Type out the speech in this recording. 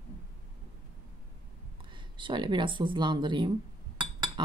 Şöyle biraz hızlandırayım.